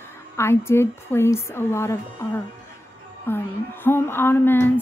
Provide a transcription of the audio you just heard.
I did place a lot of our home ottomans.